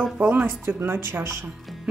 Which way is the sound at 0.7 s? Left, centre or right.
Right.